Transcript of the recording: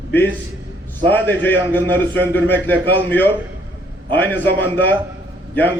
Biz sadece yangınları söndürmekle kalmıyor, aynı zamanda yangın